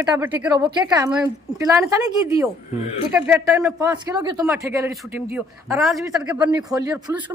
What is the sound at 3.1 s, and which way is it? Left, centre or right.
Speech, centre.